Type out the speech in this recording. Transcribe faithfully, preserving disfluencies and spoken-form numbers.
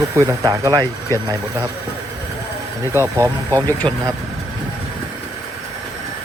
ลูกปืนต่างๆ ก็ไล่เปลี่ยนใหม่หมดนะครับ อันนี้ก็พร้อมพร้อมยกชนนะครับ